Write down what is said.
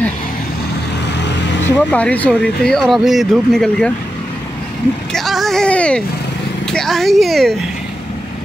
सुबह बारिश हो रही थी और अभी धूप निकल गया। क्या है, क्या है ये?